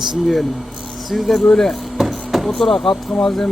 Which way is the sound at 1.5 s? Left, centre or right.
Centre.